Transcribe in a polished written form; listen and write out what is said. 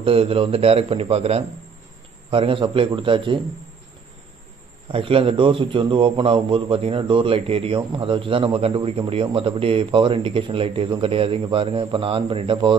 இதில் வந்து டைரக்ட் பண்ணி பார்க்குறேன். பாருங்கள், சப்ளை கொடுத்தாச்சு. ஆக்சுவலாக இந்த டோர் சுவிட்ச் வந்து ஓப்பன் ஆகும்போது பார்த்தீங்கன்னா டோர் லைட் எரியும். அதை வச்சு தான் நம்ம கண்டுபிடிக்க முடியும். மற்றபடி power indication light எதுவும் கிடையாது. இங்கே பாருங்கள், இப்போ நான் ஆன் பண்ணிட்டேன், பவர்.